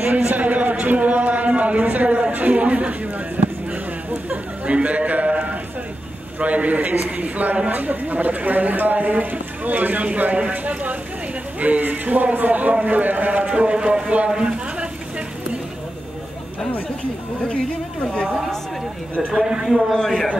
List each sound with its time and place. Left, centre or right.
0.3 s a sound: right
4.6 s a man's voice: right
14.3 s a sound: right
18.1 s a woman's voice: centre
19.3 s speech: right
19.9 s a woman's voice: centre